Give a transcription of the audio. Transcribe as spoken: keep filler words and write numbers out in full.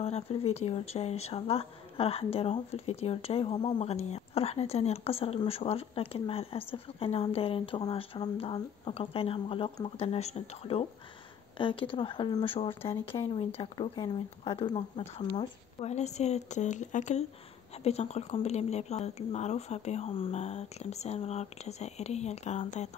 في الفيديو الجاي ان شاء الله راح نديروهم في الفيديو الجاي هما ومغنيه. رحنا تاني لقصر المشور، لكن مع الأسف لقيناهم دايرين tournage رمضان، donc لقيناهم مغلوق ما قدرناش ندخلو. آه كي تروحوا للمشور تاني كاين وين تاكلو، كاين وين تقعدوا، donc ما تخموش. وعلى سيره الأكل حبيت نقول لكم بلي من les plats المعروفة بهم تلمسان والغرب الجزائري هي الكارانطيطه.